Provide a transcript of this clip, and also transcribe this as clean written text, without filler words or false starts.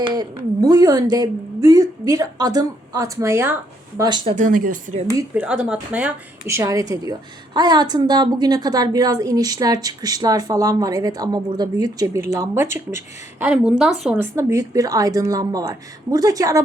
Bu yönde büyük bir adım atmaya başladığını gösteriyor. Büyük bir adım atmaya işaret ediyor. Hayatında bugüne kadar biraz inişler çıkışlar falan var. Evet, ama burada büyükçe bir lamba çıkmış. Yani bundan sonrasında büyük bir aydınlanma var. Buradaki araba